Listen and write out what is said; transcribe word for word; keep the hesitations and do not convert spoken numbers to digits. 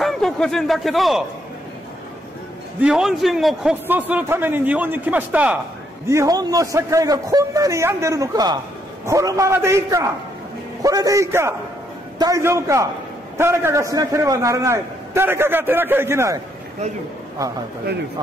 韓国人だけど日本人を国葬するために日本に来ました。日本の社会がこんなに病んでるのか。このままでいいか、これでいいか、大丈夫か。誰かがしなければならない。誰かが出なきゃいけない。大丈夫。あ、はい、大丈夫です。